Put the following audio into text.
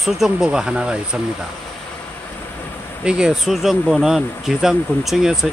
수정보가 하나가 있습니다. 이게 수정보는 기장군청에서